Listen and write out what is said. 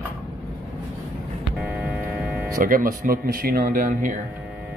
So I got my smoke machine on down here.